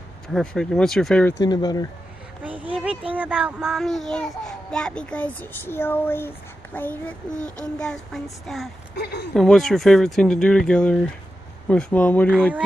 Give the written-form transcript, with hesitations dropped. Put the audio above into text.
Perfect. And what's your favorite thing about her? My favorite thing about Mommy is that because she always plays with me and does fun stuff. And what's your favorite thing to do together with Mom? What do you like?